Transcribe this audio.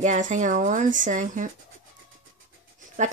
Guys, hang on one second. Like